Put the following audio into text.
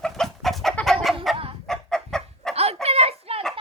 Arkadaşlar.